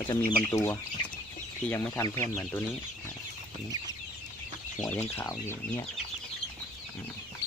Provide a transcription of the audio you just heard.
ก็จะมีบางตัว ที่ยังไม่ทันเพื่อนเหมือนตัวนี้ ตัวนี้ หัวยังขาวอยู่เนี่ย